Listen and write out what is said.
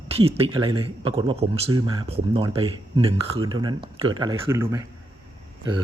ที่ติอะไรเลย ปรากฏว่าผมซื้อมาผมนอนไป1คืนเท่านั้นเกิดอะไรขึ้นรู้ไหม